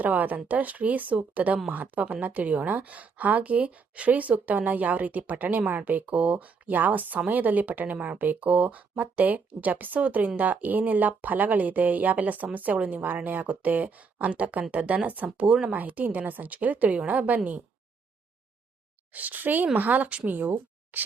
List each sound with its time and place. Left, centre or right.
0.0 s a woman's voice: right
19.1 s a woman's voice: right
20.9 s a sound: right